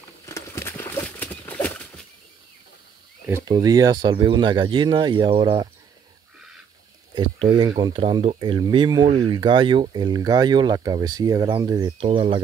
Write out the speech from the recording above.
Estos días salvé una gallina y ahora estoy encontrando el mismo el gallo, la cabecilla grande de todas las